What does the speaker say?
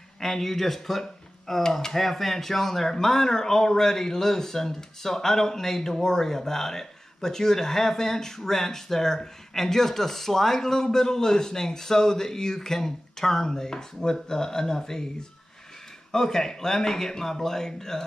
And you just put a half inch on there. Mine are already loosened, so I don't need to worry about it. But you had a half inch wrench there and just a slight little bit of loosening so that you can turn these with enough ease. Okay, let me get my blade.